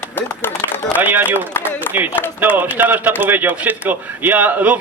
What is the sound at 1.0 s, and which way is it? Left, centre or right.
Speech, right.